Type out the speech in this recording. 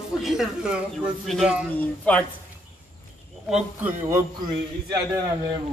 Forgive me. You finish me. In fact, what could me? You see, I don't have.